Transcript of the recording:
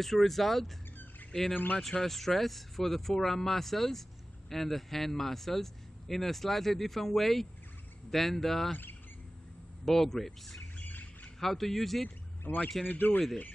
This will result in a much higher stress for the forearm muscles and the hand muscles in a slightly different way than the BoGrips. How to use it and what can you do with it?